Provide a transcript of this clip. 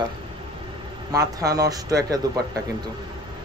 মাথা নষ্ট একটা দুপাট্টা কিন্তু।